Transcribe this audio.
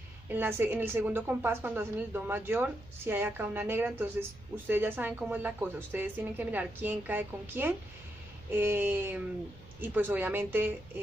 En el segundo compás, cuando hacen el do mayor, si hay acá una negra, entonces ustedes ya saben cómo es la cosa. Ustedes tienen que mirar quién cae con quién. Y pues obviamente